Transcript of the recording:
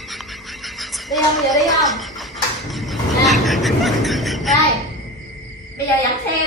Đi không? Bây giờ đi không? Nè. Đây. Bây giờ dẫn xe.